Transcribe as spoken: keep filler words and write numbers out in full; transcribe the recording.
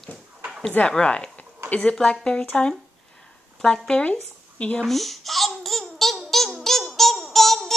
Is that right? Is it blackberry time? Blackberries? Yummy?